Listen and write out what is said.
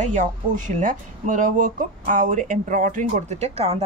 Yoke പോർഷനിൽ mirror വർക്കും ആ ഒരു എംബ്രോയ്ഡറിയും കൊടുത്തിട്ട് കാന്ത.